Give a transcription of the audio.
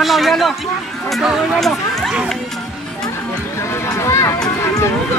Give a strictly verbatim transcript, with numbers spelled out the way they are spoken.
Yellow, yellow. Yellow.